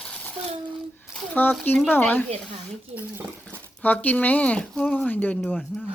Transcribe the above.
ปึ้ง พอกินเปล่าวะ ไก่เผ็ดค่ะไม่กินค่ะ พอกินไหมโอ้ยเดินด่วน